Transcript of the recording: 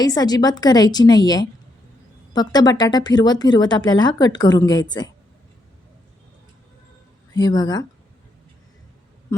अजिबात करायची नाही आहे, फक्त बटाटा फिरवत फिरवत आपल्याला हा कट करून घ्यायचा आहे. हे बघा.